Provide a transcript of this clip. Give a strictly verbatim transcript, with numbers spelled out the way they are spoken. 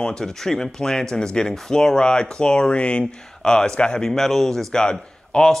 To the treatment plants and it's getting fluoride, chlorine, uh, it's got heavy metals, it's got all